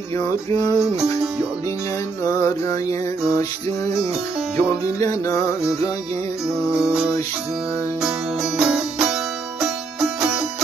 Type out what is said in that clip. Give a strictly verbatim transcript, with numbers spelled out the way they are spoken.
Yol ile arayı açtım, yol ile arayı açtım.